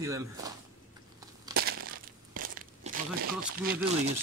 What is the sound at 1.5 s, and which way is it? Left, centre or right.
Crumpling, right.